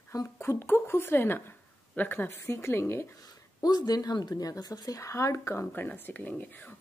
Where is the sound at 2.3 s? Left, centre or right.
Left.